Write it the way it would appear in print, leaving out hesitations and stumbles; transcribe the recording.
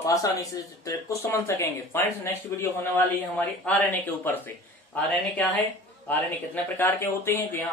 आसानी से ट्रिक को समझ सकेंगे। Friends, next video होने वाली है हमारी आरएनए के ऊपर से। आरएनए क्या है, आरएनए कितने प्रकार के होते हैं, तो यहाँ।